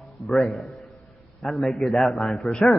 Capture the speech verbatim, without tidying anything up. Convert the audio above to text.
bread. That'll make good outline for a sermon.